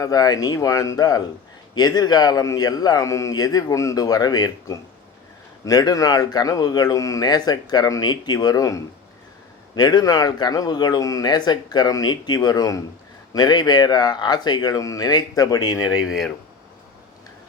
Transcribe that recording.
நீ வாழ்ந்தால் எதிர்காலம் எல்லாமும் எதிர்கொண்டு வரவேற்கும். நெடுநாள் கனவுகளும் நேசக்கரம் நீட்டி வரும். நெடுநாள் கனவுகளும் நேசக்கரம் நீட்டி வரும். நிறைவேறா ஆசைகளும் நினைத்தபடி நிறைவேறும்.